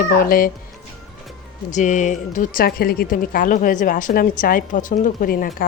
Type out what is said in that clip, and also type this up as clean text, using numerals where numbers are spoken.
বলে যে দুধ চা খেলে কি তুমি কালো হয়ে যাবে। আসলে আমি চাই পছন্দ করি না।